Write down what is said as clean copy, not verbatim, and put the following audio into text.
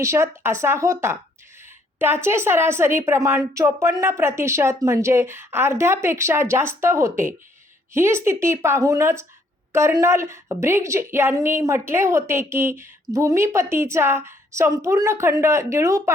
असा होता. त्याचे सरासरी प्रमाण 54% म्हणजे अर्ध्यापेक्षा जास्त होते. ही स्थिती पाहूनच कर्नल ब्रिग्ज यांनी म्हटले होते की भूमिपतीचा संपूर्ण खंड गिळू.